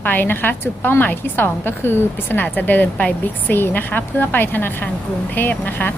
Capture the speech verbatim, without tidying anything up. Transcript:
ไปนะคะ จุดเป้าหมายที่ สอง ก็คือปริศนาจะเดินไปบิ๊กซีนะคะ เพื่อไปธนาคารกรุงเทพนะคะ